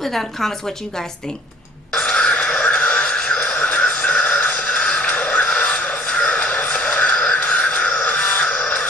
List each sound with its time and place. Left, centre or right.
0.0 s a woman's voice: centre
2.0 s music: left